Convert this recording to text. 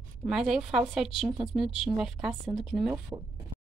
Mas aí eu falo certinho quantos minutinhos vai ficar assando aqui no meu forno.